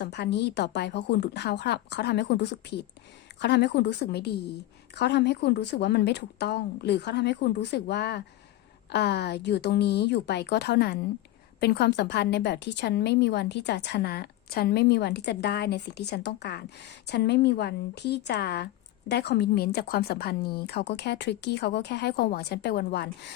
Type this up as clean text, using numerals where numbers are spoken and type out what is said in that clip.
สัมพันธ์นี้อีกต่อไปเพราะเขาทำให้คุณรู้สึกผิด เขาทำให้คุณรู้สึกไม่ดี เขาทำให้คุณรู้สึกว่ามันไม่ถูกต้อง หรือเขาทำให้คุณรู้สึกว่าอยู่ตรงนี้อยู่ไปก็เท่านั้น เป็นความสัมพันธ์ในแบบที่ฉันไม่มีวันที่จะชนะ ฉันไม่มีวันที่จะได้ในสิ่งที่ฉันต้องการ ฉันไม่มีวันที่จะได้commitment จากความสัมพันธ์นี้ เขาก็แค่tricky เขาก็แค่ให้ความหวังฉันไปวันๆ